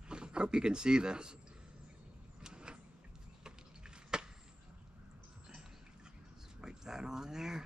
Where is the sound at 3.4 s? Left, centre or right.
Right.